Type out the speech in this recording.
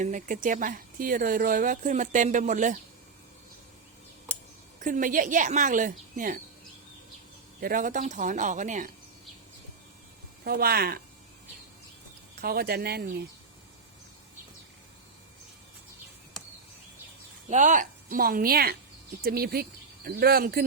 กระเจี๊ยบมาที่โรยๆว่าขึ้นมาเต็มไปหมดเลย ขึ้นมาเยอะแยะมากเลย เนี่ย เดี๋ยวเราก็ต้องถอนออกกันเนี่ย เพราะว่า เขาก็จะแน่นไง แล้วหมองเนี้ยจะมีพริกเริ่มขึ้น